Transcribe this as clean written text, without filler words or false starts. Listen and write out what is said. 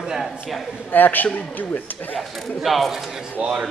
Yeah. Actually do it. Yes. So. Water.